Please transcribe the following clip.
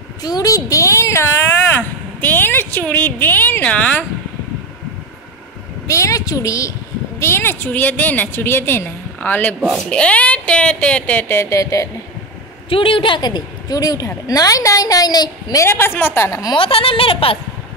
चूड़ी देना, देना चूड़ी देना, देना चूड़ी, देना चूड़िया, देना चूड़िया, देना। अरे बाप रे, ए टे टे टे टे टे टे, चूड़ी उठा के दे, चूड़ी उठा के। नहीं नहीं नहीं नहीं, मेरे पास मत आना, मत आना मेरे पास।